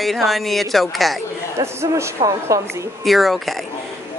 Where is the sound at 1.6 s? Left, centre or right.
Right.